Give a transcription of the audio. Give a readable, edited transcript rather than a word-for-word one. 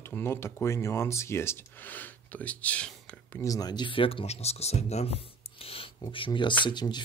Но такой нюанс есть. То есть, как бы, не знаю, дефект, можно сказать, да. В общем, я с этим